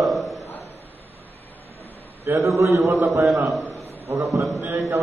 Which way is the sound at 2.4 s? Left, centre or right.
Right.